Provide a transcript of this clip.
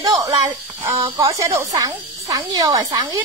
Độ là có chế độ sáng, sáng nhiều và sáng ít.